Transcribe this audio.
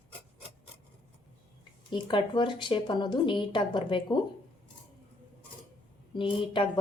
ಈ cut work shape ಅನ್ನೋದು ನೀಟಾಗಿ ಬರಬೇಕು. ನೀಟಾಗಿ.